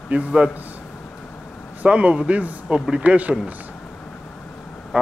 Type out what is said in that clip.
Is that some of these obligations.